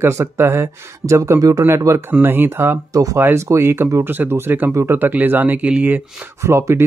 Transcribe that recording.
कर सकता है। जब कंप्यूटर नेटवर्क नहीं था तो फाइल्स को एक कंप्यूटर से दूसरे कंप्यूटर तक ले जाने के लिए फ्लॉपी।